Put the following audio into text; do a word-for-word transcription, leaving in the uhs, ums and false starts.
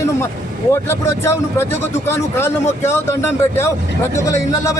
నువ్వు మ- ఓట్లప్పుడు వచ్చావు, నువ్వు ప్రతి ఒక్క దుకాణం కాళ్ళు మొక్కావు, దండం పెట్టావు, ప్రతి ఒక్కరి ఇళ్ళల్లో.